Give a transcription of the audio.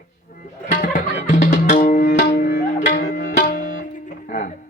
हा.